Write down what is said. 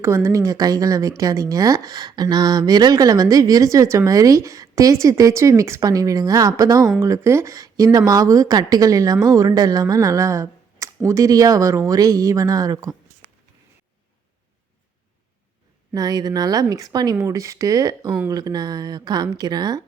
வந்து நீங்கள் கைகளை வைக்காதீங்க. நான் விரல்களை வந்து விரித்து வச்ச மாதிரி தேய்ச்சி தேய்ச்சி மிக்ஸ் பண்ணி விடுங்க. அப்போ தான் உங்களுக்கு இந்த மாவு கட்டிகள் இல்லாமல் உருண்டை இல்லாமல் நல்லா உதிரியாக வரும், ஒரே ஈவனாக இருக்கும். நான் இது நல்லா மிக்ஸ் பண்ணி முடிச்சுட்டு உங்களுக்கு நான் காமிக்கிறேன்.